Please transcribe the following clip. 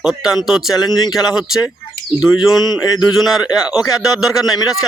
অত্যন্ত চ্যালেঞ্জিং খেলা হচ্ছে। দুইজন, এই দুজনার ওকে আর দেওয়ার দরকার নাই মিরাজ।